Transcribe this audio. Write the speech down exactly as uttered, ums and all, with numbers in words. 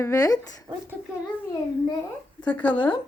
Evet. Ve takarım yerine. Takalım.